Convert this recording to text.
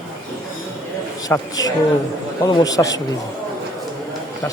700, almost 700 KG.